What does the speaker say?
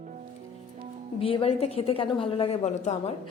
বিয়ে বাড়িতে খেতে কেন ভালো লাগে বলো তো আমার?